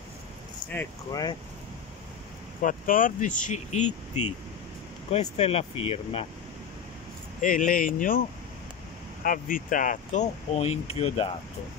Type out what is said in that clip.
Ecco, 14 IT, questa è la firma. È legno avvitato o inchiodato.